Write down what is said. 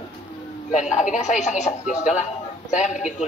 Dan akhirnya saya iseng-iseng, ya sudahlah, saya bikin.